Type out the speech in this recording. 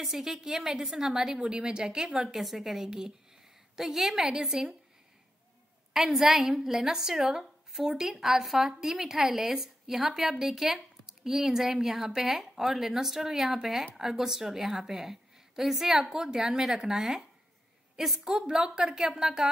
सीखे कि ये मेडिसिन हमारी बॉडी में जाके वर्क कैसे करेगी। तो ये medicine enzyme lanosterol 14 alpha demethylase, यहाँ पे आप देखिए ये एंजाइम यहाँ पे है और लेनोस्टेरॉल यहाँ पे है, अर्गोस्टेरॉल यहाँ पे है। तो इसे आपको ध्यान में रखना है। इसको ब्लॉक करके अपना काम।